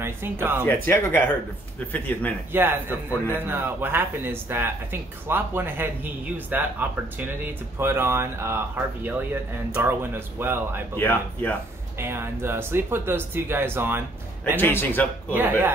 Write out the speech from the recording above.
I think... Yeah, Thiago got hurt the 50th minute. Yeah, and then what happened is that I think Klopp went ahead and he used that opportunity to put on Harvey Elliott and Darwin as well, I believe. Yeah. And so he put those two guys on. That changed things up a little bit.